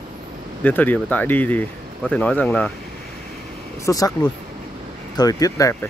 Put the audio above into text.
Đến thời điểm hiện tại đi thì có thể nói rằng là xuất sắc luôn. Thời tiết đẹp này.